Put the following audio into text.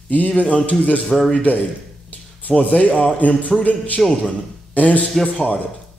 even unto this very day. For they are imprudent children and stiff-hearted.